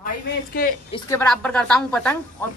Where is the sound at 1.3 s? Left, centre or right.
Centre.